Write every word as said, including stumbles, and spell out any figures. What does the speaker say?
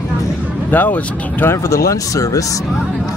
Now it's time for the lunch service.